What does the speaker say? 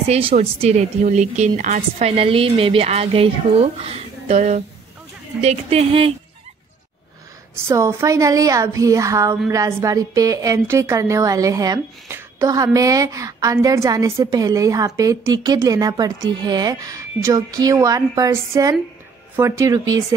ऐसे ही सोचती रहती हूँ, लेकिन आज फाइनली मैं भी आ गई हूँ, तो देखते हैं। सो फाइनली अभी हम राजबाड़ी पे एंट्री करने वाले हैं। तो हमें अंदर जाने से पहले यहाँ पे टिकट लेना पड़ती है, जो कि 1 पर्सन 40 रुपीज़।